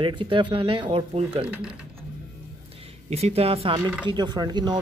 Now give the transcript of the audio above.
की तरफ लाना है और पुल कर लेना है। इसी तरह सामने की जो फ्रंट की नॉब।